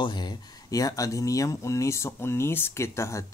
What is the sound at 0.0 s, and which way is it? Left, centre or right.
Speech, left.